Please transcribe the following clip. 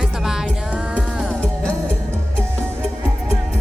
สบายเด้อ